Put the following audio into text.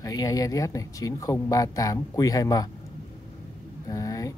EIS này 9038 Q2M. Đấy.